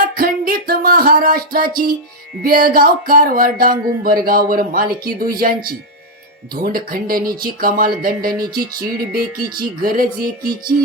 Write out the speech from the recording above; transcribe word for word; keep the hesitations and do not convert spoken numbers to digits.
खंडित महाराष्ट्राची, बेळगाव कारवार डांगुंबरगावर मालकी दुजांची, धोंड खंडणीची, कमाल दंडणीची, चीड बेकीची, गरज एकीची.